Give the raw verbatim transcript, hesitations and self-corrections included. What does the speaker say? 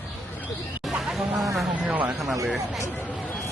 ว้านักท่องเที่ยวหลายขนาดเลย.